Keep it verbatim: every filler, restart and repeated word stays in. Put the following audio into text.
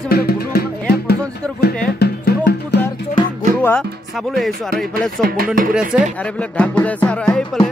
এয়া প্ৰসেনজিতৰ সৈতে চৰক পূজাৰ চৰক ঘৰুৱা চাবলৈ আহিছো। আৰু এইফালে চক বন্ধনি কৰি আছে, আৰু এইফালে ঢাক বজাই আছে, আৰু এইফালে।